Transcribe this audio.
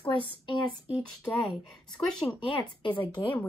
Squish ants each day. Squishing ants is a game.